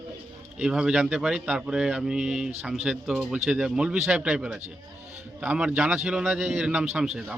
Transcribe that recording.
এইভাবে জানতে পারি। তারপরে আমি শামশেদ তো বলছে যে মৌলভী সাহেব টাইপের আছে, তো আমার জানা ছিল না যে এর নাম শামশেদ।